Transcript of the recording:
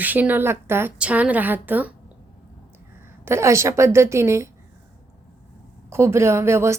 न लागता छान राहतं. तर अशा पद्धतीने खोबरं व्यवस्थित.